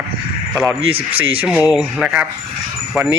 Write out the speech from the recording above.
ตลอด 24 ชั่วโมงนะครับ วันนี้